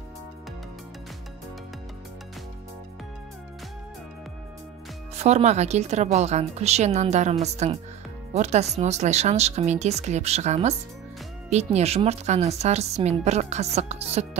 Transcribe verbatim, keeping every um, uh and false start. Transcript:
Формаға келтіріп алған күлше нандарымыздың ортасын осылай шанышқымен тескілеп шығамыз. Бетіне жұмыртқаның сарысымен бір қасық сүтті.